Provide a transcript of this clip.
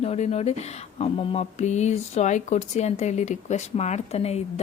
ನೋಡಿ ನೋಡಿ, ಅಮ್ಮಮ್ಮ ಪ್ಲೀಸ್ ಟಾಯ್ ಕೊಡಿಸಿ ಅಂತ ಹೇಳಿ ರಿಕ್ವೆಸ್ಟ್ ಮಾಡ್ತಾನೆ ಇದ್ದ.